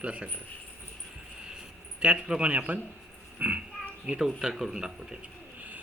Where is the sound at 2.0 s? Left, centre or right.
Centre.